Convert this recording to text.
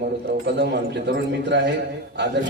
मारुतराव कदम आमचे तरुण मित्र आहेत, आदर्श.